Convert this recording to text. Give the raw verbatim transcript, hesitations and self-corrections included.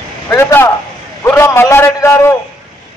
మిగతా గుర్రం మల్లారెడ్డి గారు.